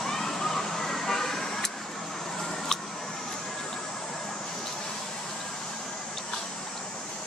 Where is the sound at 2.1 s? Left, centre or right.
Centre.